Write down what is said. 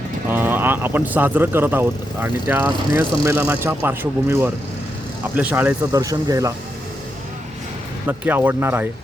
आपण साजरं करत आहोत आणि त्या स्नेहसंमेलनाच्या पार्श्वभूमीवर आपल्या शाळेचं दर्शन घ्यायला नक्की आवडणार आहे.